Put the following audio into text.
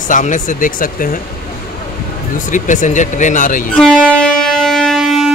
सामने से देख सकते हैं दूसरी पैसेंजर ट्रेन आ रही है।